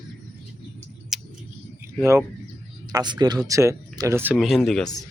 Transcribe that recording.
যাই হোক, আজকের হচ্ছে এটা হচ্ছে মেহেন্দি গাছ।